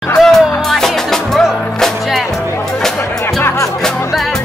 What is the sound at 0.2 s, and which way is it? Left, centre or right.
Music, centre.